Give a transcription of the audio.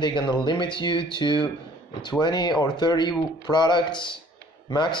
They're gonna limit you to 20 or 30 products max.